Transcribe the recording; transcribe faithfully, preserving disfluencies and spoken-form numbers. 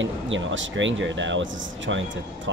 You know, a stranger that I was just trying to talk.